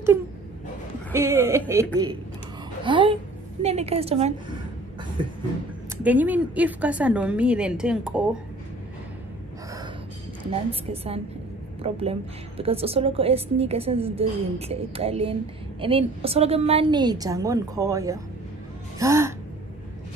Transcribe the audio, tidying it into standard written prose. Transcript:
Hayi, nene guys, jongani. Ngenye imini if kasandomile ndithe nko, nantsi ke sana problem, because usoloko esinika esenza izinto ezintle ecaleni and then usoloko emaneja ngondikhoyo.